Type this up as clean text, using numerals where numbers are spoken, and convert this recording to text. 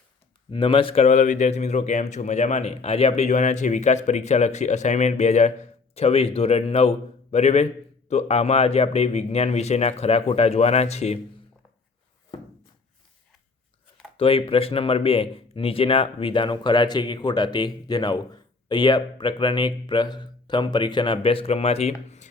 નમસ્કાર વાલા વિદ્યાર્થી મિત્રો, કેમ છો? મજામાં ને? આજે આપણે જોવાના છે વિકાસ પરીક્ષાલક્ષી અસાઇનમેન્ટ 2026, ધોરણ 9, બરાબર? તો આમાં આજે આપણે વિજ્ઞાન વિષયના ખરા ખોટા જોવાના છે. તો અહીં પ્રશ્ન નંબર 2, નીચેના વિધાનો ખરા છે કે ખોટા તે જણાવો. અહીંયા પ્રકરણ 1, પ્રથમ પરીક્ષાના અભ્યાસક્રમમાંથી.